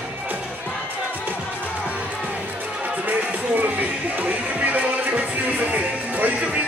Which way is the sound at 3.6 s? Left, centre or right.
Right.